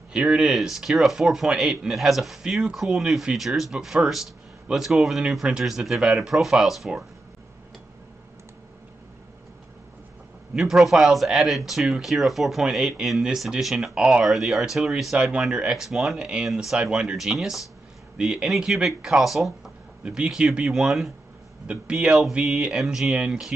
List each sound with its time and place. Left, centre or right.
0.1 s speech: centre
10.5 s speech: centre
16.2 s speech: centre